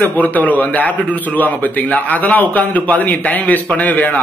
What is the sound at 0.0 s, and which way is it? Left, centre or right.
A man's voice, left.